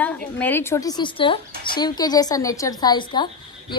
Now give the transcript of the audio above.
मेरी छोटी सिस्टर शिव के जैसा नेचर था इसका। ये।